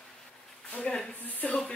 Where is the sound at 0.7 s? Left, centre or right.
Left.